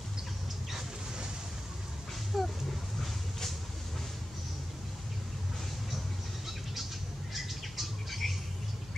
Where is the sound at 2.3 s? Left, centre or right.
Centre.